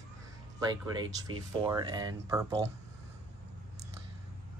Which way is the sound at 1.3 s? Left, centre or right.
Centre.